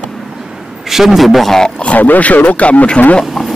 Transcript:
身体不好，好多事儿都干不成了。